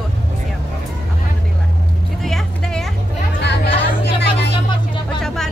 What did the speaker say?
Siap. Alhamdulillah. Itu ya, sudah ya. Ucapan.